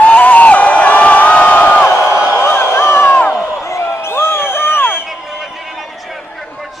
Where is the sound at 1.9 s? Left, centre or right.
Left.